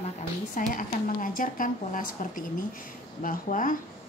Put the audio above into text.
Kali saya akan mengajarkan pola seperti ini, bahwa